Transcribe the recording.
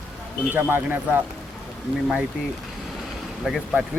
तुमच्या मागण्याचा मी माहिती लगेच पाठवी.